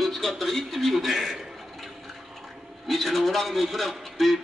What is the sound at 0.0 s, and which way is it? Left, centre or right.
A man's voice, centre.